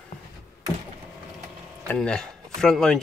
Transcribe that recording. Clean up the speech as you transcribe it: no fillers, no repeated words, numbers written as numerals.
In the front lounge.